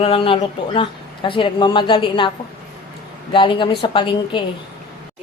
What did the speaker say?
Na lang naluto na. Kasi nagmamadali na ako. Galing kami sa palengke eh.